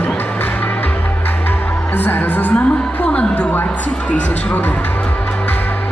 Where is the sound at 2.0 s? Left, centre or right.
Left.